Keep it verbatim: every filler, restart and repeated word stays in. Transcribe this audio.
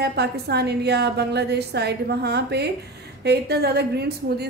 Pakistan, India, Bangladesh side, वहाँ पे इतना ज़्यादा ग्रीन स्मूदीज।